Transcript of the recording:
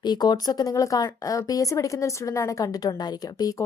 ഈ കോട്ട്സൊക്കെ നിങ്ങൾ PSC പഠിക്കുന്ന ഒരു സ്റ്റുഡന്റ് ആണ് കണ്ടിട്ടുണ്ടായിരിക്കും. അപ്പോൾ ഈ